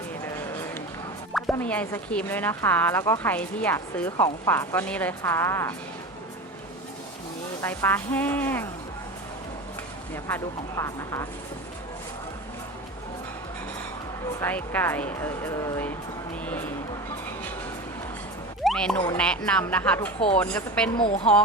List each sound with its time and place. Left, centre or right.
0.3 s run: centre
1.3 s speech: centre
7.6 s speech: centre
10.2 s speech: centre
14.3 s speech: centre
18.6 s speech: centre
20.9 s speech: left